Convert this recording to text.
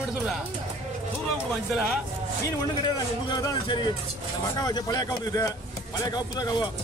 சொல்றேன், 100 ரூபா கொடுப்போம் 5 தலை. மீன் ஒன்றும் கிடையாது, உங்களுக்காக தான். சரி, நம்ம அக்கா வச்சு பழைய அக்கா வந்துக்குது, பழைய அக்கா புது அக்காவோ.